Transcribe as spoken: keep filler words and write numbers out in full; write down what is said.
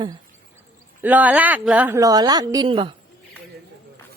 รอลากเหรอรอลากดินบ่